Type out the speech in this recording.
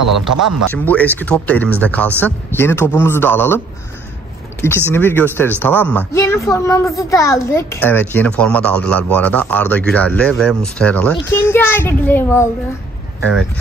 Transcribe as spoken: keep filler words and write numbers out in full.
Alalım, tamam mı? Şimdi bu eski top da elimizde kalsın. Yeni topumuzu da alalım. İkisini bir gösteririz, tamam mı? Yeni formamızı da aldık. Evet, yeni forma da aldılar bu arada. Arda Güler'le ve Muslera'lı. İkinci Arda Güler'im oldu. Evet.